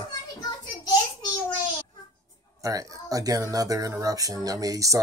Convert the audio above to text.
All right, again, another interruption. I mean, you saw